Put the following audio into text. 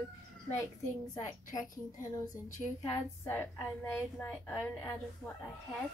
Make things like tracking tunnels and chew cards, so I made my own out of what I had.